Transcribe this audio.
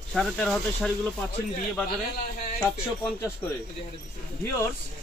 13.5 হাতের শাড়িগুলো পাচ্ছেন বিয়ে বাজারে 750 করে। ভিউয়ার্স।